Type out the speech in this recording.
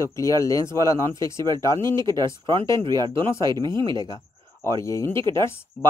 तो clear lens वाला non flexible turn indicators front and rear दोनों साइड में ही मिलेगा और ये इंडिकेटर्स।